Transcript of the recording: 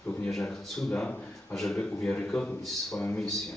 Również jak cuda, ażeby uwiarygodnić swoją misję.